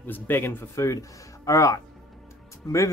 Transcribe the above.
Was begging for food. All right, moving.